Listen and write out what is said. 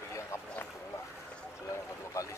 Yang kampung-kampung lah. Yang kedua kali.